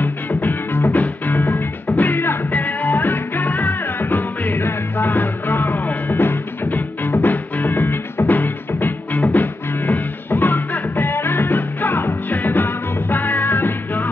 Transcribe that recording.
Mírate a la cara, no mires al rojo. Móntate en el coche, vamos a Aviñón.